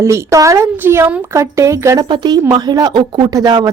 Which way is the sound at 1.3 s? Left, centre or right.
Right.